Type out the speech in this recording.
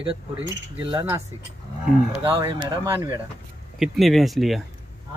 इगतपुरी, जिला नासिक और गांव है मेरा मानवेड़ा। कितनी भैंस लिया?